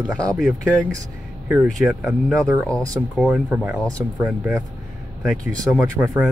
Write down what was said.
In the hobby of kings, here is yet another awesome coin from my awesome friend Beth. Thank you so much, my friend.